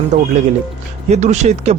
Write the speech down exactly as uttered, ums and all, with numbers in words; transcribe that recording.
ओढले गेले. हे दृश्य इतके.